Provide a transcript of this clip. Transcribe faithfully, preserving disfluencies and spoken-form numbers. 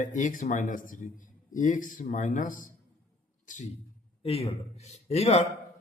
X minus three, X minus three, এই হলো। এইবার।